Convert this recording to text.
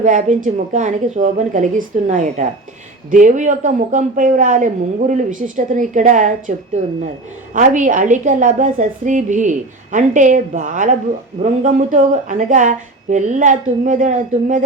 వ్యాపించి ముఖానికి శోభను కలిగిస్తున్నాయట. దేవి యొక్క ముఖంపై వ్రాలే ముంగురులు విశిష్టతను ఇక్కడ చెప్తూ ఉన్నారు. అవి అళిక లభ సశ్రీభి అంటే బాల భృంగముతో అనగా పిల్ల తుమ్మెద.